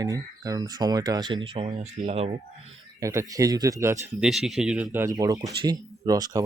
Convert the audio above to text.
কারণ সময়টা আসেনি, সময় আসলে লাগাবো। একটা খেজুরের গাছ, দেশি খেজুরের গাছ বড় করছি রস খাবার।